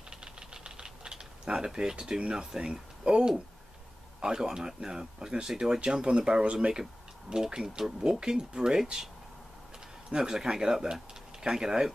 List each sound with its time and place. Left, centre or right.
0.1 s engine knocking: right
1.4 s speech: centre
10.1 s speech: centre